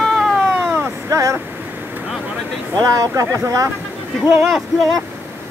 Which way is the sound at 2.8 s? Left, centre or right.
Right.